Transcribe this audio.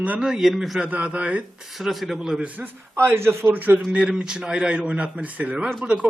Yeni müfredata ait sırasıyla bulabilirsiniz. Ayrıca soru çözümlerim için ayrı ayrı oynatma listeleri var. Buradaki